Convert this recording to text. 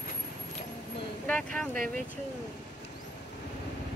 មើល ได้ข้ามเลยไม่ชื่อ។